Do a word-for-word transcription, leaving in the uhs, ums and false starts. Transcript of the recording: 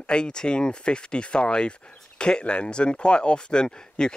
eighteen fifty-five kit lens, and quite often you